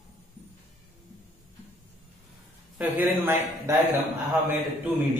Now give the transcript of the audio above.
So here in my diagram I have made two media.